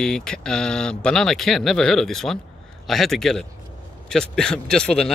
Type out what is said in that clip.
Banana Ken, never heard of this one. I had to get it just for the name.